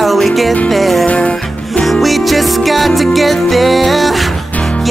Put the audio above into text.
We get there. We just got to get there.